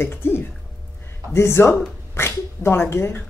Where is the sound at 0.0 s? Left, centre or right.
Left.